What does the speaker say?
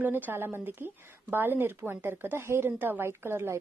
చాలా మందికి బాల నెరుపు అంటారు కదా, హెయిర్ అంతా వైట్ కలర్ లో.